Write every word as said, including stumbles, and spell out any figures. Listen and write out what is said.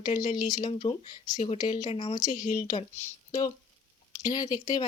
হোটেলটা নিয়েছিলাম রুম, সেই হোটেলটার নাম হচ্ছে হিলটন। তো এখানে দেখতেই।